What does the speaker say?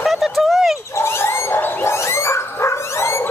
Got the toy.